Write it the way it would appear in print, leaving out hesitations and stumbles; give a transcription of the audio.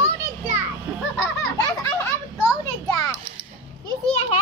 Golden duck. Yes, I have a golden duck. You see I have.